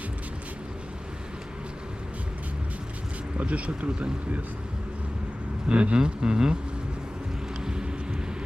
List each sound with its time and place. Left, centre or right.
3.3 s speech: right
5.7 s speech: right
7.6 s vehicle: right